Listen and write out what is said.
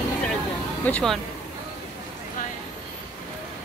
Which one?